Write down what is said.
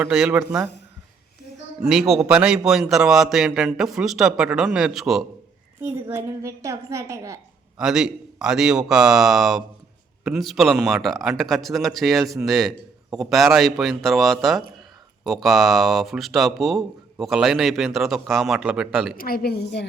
ఏలు పెడుతున్నా? నీకు ఒక పని అయిపోయిన తర్వాత ఏంటంటే ఫుల్ స్టాప్ పెట్టడం నేర్చుకో. ఇదిగో నేను పెట్టి ఒకసారిగా. అది ఒక ప్రిన్సిపల్ అనమాట. అంటే ఖచ్చితంగా చేయాల్సిందే. ఒక పేరా అయిపోయిన తర్వాత ఒక ఫుల్ స్టాపు, ఒక లైన్ అయిపోయిన తర్వాత ఒక కామా అట్లా పెట్టాలి. అయిపోయింది, అంతేనా?